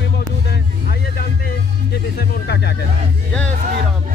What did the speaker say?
मौजूद है, आइए जानते हैं इसके विषय में उनका क्या कहना है। जय श्री राम।